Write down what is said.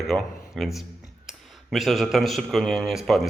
Więc myślę, że ten szybko nie spadnie.